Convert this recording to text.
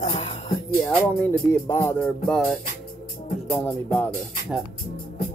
Yeah, I don't mean to be a bother, but just don't let me bother.